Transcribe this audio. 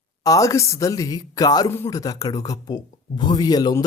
ಆಗಸದಲ್ಲಿ ಕಾರ್ಮೋಡದ ಕಡುಗಪ್ಪು, ಭುವಿಯಲ್ಲೊಂದು.